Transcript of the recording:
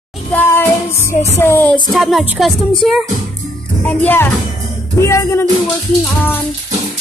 Hey guys, this is Top Notch Customs here, and yeah, we are going to be working on